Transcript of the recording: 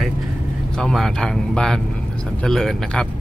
เข้ามาทางบ้านสันเจริญนะครับ